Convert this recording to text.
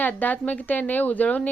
आध्यात्मिकतेने उजळून.